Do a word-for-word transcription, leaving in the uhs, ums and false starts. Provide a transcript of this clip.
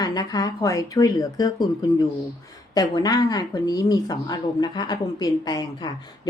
นะคะ คอยช่วยเหลือเกื้อกูลคุณอยู่ แต่หัวหน้างานคนนี้มีสองอารมณ์นะคะ อารมณ์เปลี่ยนแปลงค่ะ